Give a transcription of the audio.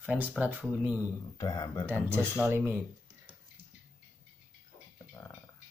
Fans berat Funi Udah hampir tembus. dan Jess No Limit.